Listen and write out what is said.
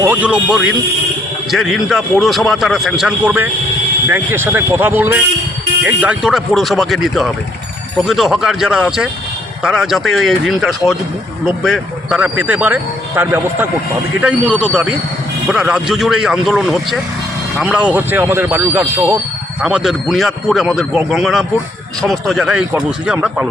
সহজলভ্য ঋণ, যে ঋণটা পৌরসভা তারা স্যাংশন করবে, ব্যাংকের সাথে কথা বলবে, এই দায়িত্বটা পৌরসভাকে নিতে হবে। প্রকৃত হকার যারা আছে তারা যাতে এই ঋণটা সহজলভ্যে তারা পেতে পারে তার ব্যবস্থা করতে হবে। এটাই মূলত দাবি। গোটা রাজ্য জুড়ে এই আন্দোলন হচ্ছে। আমরাও হচ্ছে আমাদের বালুরঘাট শহর, আমাদের বুনিয়াদপুর, আমাদের গঙ্গারামপুর সমস্ত জায়গায় এই কর্মসূচি আমরা পালন।